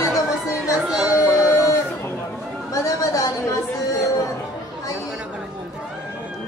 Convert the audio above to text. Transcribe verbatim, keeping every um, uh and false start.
どうもすいません。まだまだあります。はい。